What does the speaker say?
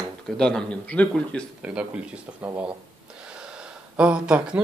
Вот. Когда нам не нужны культисты, тогда культистов навалом. Так, ну.